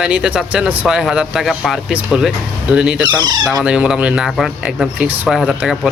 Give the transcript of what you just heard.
নিতে চাচ্ছেন 6000 টাকা পার পিস পড়বে। যদি নিতে চান দামাদামি মোটামুটি না করেন, একদম ফিক্স 6000 টাকা পড়বে।